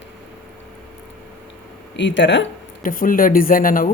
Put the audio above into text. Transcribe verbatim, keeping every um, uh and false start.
ಈ ಥರ ಫುಲ್ ಡಿಸೈನ್ನ ನಾವು.